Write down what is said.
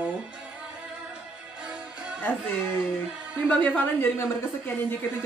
Asik. Ini Mbak Via Vallen jadi member kesekian JKT.